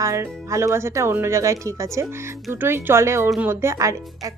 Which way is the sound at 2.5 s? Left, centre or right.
Right.